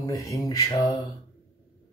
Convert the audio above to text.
হিংসা।